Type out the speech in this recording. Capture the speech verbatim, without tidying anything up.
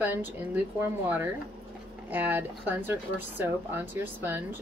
Sponge in lukewarm water. Add cleanser or soap onto your sponge.